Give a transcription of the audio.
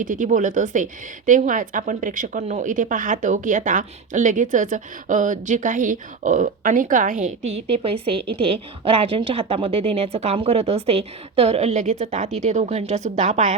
इथे ती बोलत असते. तेव्हाच आपण प्रेक्षकांनो इथे पाहतो की आता लगेचच जी काही अनिका आहे ती ते पैसे इथे राजनच्या हातामध्ये देण्याचं काम करत असते. तर लगेच आता तिथे दोघांच्या सुद्धा पाया.